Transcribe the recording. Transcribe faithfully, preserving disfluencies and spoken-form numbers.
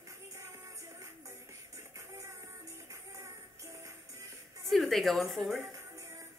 See what they going for.